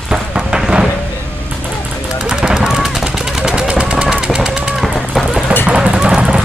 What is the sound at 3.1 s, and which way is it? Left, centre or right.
Machine gun, centre.